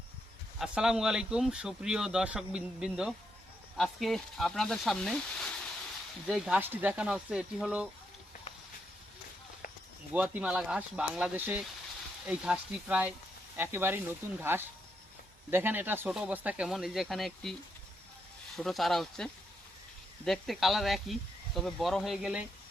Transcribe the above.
আসসালামু আলাইকুম সুপ্রিয় দর্শক বৃন্দ, আজকে আপনাদের সামনে যে ঘাসটি দেখানো হচ্ছে এটি হলো গুয়াতেমালা ঘাস। বাংলাদেশে এই ঘাসটি প্রায় একেবারেই নতুন ঘাস। দেখেন এটা ছোট অবস্থা কেমন। এই যে এখানে একটি ছোট চারা হচ্ছে, দেখতে কালার একই, তবে বড় হয়ে গেলে।